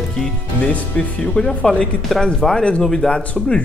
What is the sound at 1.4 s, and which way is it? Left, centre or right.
Speech, left.